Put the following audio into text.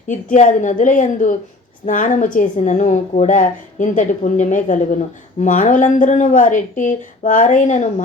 ఇత్యాది నదుల యందు స్నానము చేసినను కూడా ఇంతటి పుణ్యమే కలుగును. మానవులందరూ వారెట్టి వారైనను.